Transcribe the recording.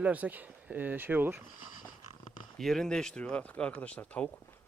Ellersek şey olur. Yerini değiştiriyor arkadaşlar tavuk.